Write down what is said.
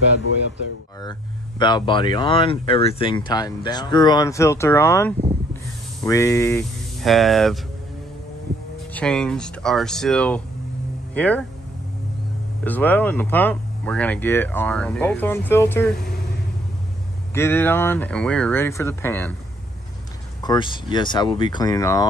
Bad boy up there. Our valve body on, everything tightened down. Screw on filter on. We have changed our seal here as well in the pump. We're gonna get our new bolt on filter, get it on, and we are ready for the pan. Of course, yes, I will be cleaning all.